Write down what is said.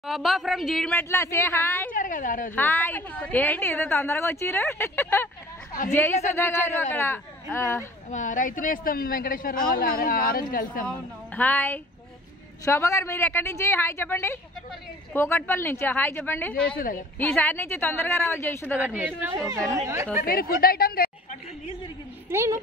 Shobha from Jeedimetla, say hi. Hi. ఏంటి ఏదో తొందరగా వచ్చిర్రు? జై సుధా గారు అక్కడ. రైతు నేస్తం వెంకటేశ్వరరావు వాళ్ళ ఆ రోజు కలిసాం. హాయ్ శోభ గారు, మీరు ఎక్కడి నుంచి? హాయ్ చెప్పండి. కూకట్పల్లి నుంచి. హాయ్ చెప్పండి. జయసుధ గారు. ఈసారి నుంచి తొందరగా రావాలి జయసుధ గారు మీరు. ఓకేనా? మీరు ఫుడ్ ఐటమ్. నేను.